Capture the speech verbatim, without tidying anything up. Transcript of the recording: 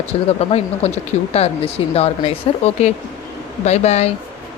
வச்சதுக்கப்புறமா இன்னும் கொஞ்சம் க்யூட்டாக இருந்துச்சு இந்த organiser. Okay, bye bye.